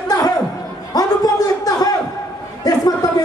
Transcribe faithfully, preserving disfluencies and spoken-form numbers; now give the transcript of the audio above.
एकता हो, अनुपम एकता हो। यसमा तपाईँ।